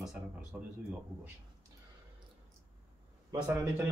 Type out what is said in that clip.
مثلا امثال یا او باشه. مثلا می‌تونیم.